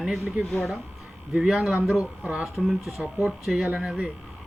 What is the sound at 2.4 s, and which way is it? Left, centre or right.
Speech, centre.